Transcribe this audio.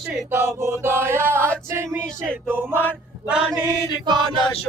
তব দয়া আছে মিশে তোমার দানের কণা।